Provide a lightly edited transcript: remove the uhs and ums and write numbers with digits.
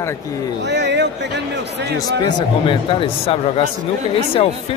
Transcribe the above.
Cara que Olha eu pegando meu 100 dispensa comentários, sabe jogar sinuca. Esse é o